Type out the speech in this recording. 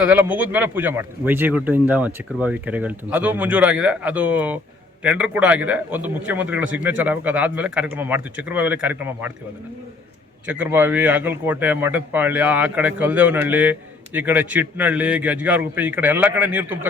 ಅದೆಲ್ಲ ಮುಗಿದ ಮೇಲೆ ಪೂಜೆ ಮಾಡ್ತೀವಿ. ವೈಜೆಗುಡ್ಡೆಯಿಂದ ಚಕ್ರಬಾವಿ ಕೆರೆಗಳು ತುಂಬ. ಅದು ಮಂಜೂರಾಗಿದೆ, ಅದು ಟೆಂಡರ್ ಕೂಡ ಆಗಿದೆ. ಒಂದು ಮುಖ್ಯಮಂತ್ರಿಗಳ ಸಿಗ್ನೇಚರ್ ಆಗಬೇಕು. ಅದಾದಮೇಲೆ ಕಾರ್ಯಕ್ರಮ ಮಾಡ್ತೀವಿ. ಚಕ್ರಬಾವಿಯಲ್ಲಿ ಕಾರ್ಯಕ್ರಮ ಮಾಡ್ತೀವಿ ಅದನ್ನು. ಚಕ್ರಬಾವಿ, ಅಗಲಕೋಟೆ, ಮಠದಪಾಳ್ಯ, ಆ ಕಡೆ ಕಲ್ದೇವನಹಳ್ಳಿ, ಈ ಕಡೆ ಚಿಟ್ನಹಳ್ಳಿ, ಗೆಜ್ಗಾರ್ಗುಪ್ಪೆ, ಈ ಕಡೆ ಎಲ್ಲ ಕಡೆ ನೀರು ತುಂಬ.